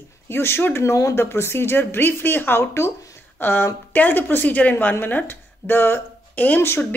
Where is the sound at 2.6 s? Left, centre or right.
Left.